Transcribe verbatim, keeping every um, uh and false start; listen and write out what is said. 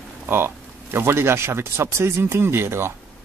Ó, eu vou ligar a chave aqui só pra vocês entenderem, ó.